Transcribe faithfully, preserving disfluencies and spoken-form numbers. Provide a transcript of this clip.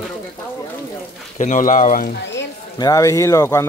Que no lavan. Mira, Vigilo, cuando...